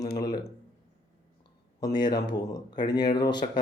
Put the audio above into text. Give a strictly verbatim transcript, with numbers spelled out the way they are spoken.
നിങ്ങളിൽ വന്നു ചേരാൻ പോകുന്നത്. കഴിഞ്ഞ ഏഴര വർഷക്കാലം.